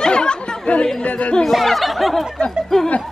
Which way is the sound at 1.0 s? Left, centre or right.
Left.